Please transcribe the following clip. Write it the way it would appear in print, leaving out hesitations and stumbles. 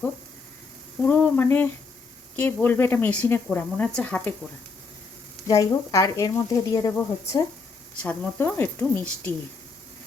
পুরো মানে কে বলবে এটা মেশিনে করা, মনে হচ্ছে হাতে করা। যাই হোক, আর এর মধ্যে দিয়ে দেবো হচ্ছে স্বাদ মতো একটু মিষ্টি।